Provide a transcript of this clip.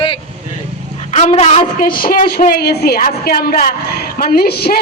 আমরা আজকে শেষ হয়ে গেছি, আজকে আমরা মানে নিঃশেষ।